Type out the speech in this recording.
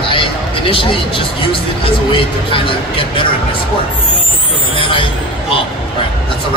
I initially just used it as a way to kind of get better at my sport. And then oh, right, that's a